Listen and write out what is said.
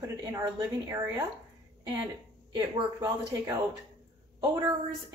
Put it in our living area, and it worked well to take out odors.